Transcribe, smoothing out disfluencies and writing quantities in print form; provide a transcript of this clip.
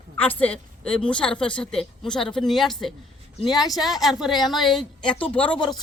আসছে এই মুশারফের সাথে, মুশারফের নিয়ে আসছে, নিয়ে আসে এরপরে এন এই এত বড় বড়।